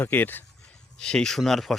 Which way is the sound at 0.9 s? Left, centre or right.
Centre.